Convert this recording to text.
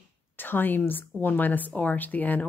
times 1 minus r to the n.